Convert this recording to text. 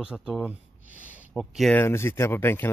Så att då, och nu sitter jag på bänken.